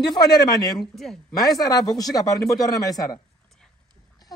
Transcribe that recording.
Ndifonere manheru. Maisara abva kusvika pano ndimbotaura namaisara.